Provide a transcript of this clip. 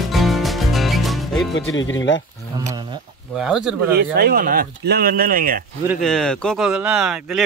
தயிர் பச்சடி வைக்கிறீங்களா? ஆமாங்கண்ணா. அவசரப்படாத. சைவண்ணா இல்லாமல் இருந்தேன்னு வைங்க. இவருக்கு கோகோக்கெல்லாம் இதுலேயே.